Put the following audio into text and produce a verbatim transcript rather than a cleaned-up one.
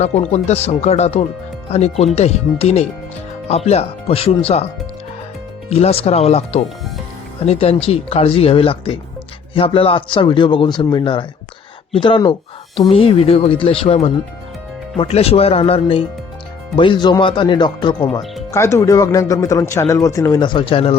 कोणकोणत्या संकटातून आणि कोणत्या हिमतीने आपल्या पशूंचा इलाज करावा लागतो आणि त्यांची काळजी घ्यावी लागते, हे आपल्याला आजचा व्हिडिओ बघून सण मिळणार आहे. मित्रांनो, तुम्हीही व्हिडिओ बघितल्याशिवाय म्हण म्हटल्याशिवाय राहणार नाही, बैल जोमात आणि डॉक्टर कोमात. काय तो व्हिडिओ बघण्याअगोदर मित्रांनो, चॅनलवरती नवीन असाल, चॅनल.